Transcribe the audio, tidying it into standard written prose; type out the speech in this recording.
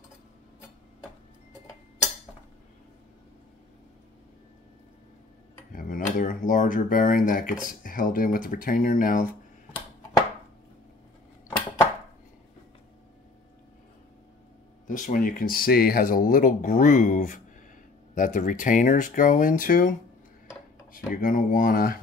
You have another larger bearing that gets held in with the retainer. Now, this one you can see has a little groove that the retainers go into. So you're going to want to